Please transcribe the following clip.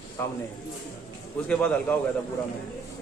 सामने। उसके बाद हल्का हो गया था पूरा मैं।